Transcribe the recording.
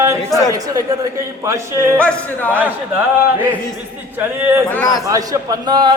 61, 71, 81, 500. 510. 510, 20, 30, 40. 50. 550.